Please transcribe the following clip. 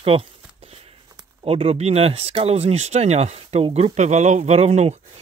Odrobinę skalą zniszczenia tą grupę warowną.